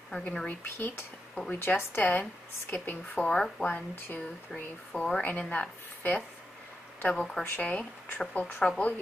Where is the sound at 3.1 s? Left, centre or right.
Centre.